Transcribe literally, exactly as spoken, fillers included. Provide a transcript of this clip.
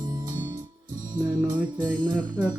น่าน้อยใจนักรัก